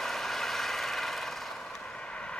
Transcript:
(no speech)